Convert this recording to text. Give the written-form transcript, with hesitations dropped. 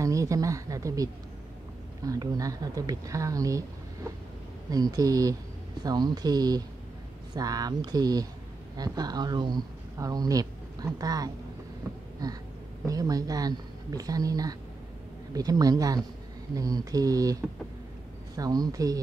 างนี้ใช่ไหมเราจะบิด ดูนะเราจะบิดข้างนี้ หนึ่งทีสองที สามทีแล้วก็เอาลงเหน็บข้างใต้ นี่ก็เหมือนกันบิดข้างนี้นะ บิดให้เหมือนกันหนึ่งที สองที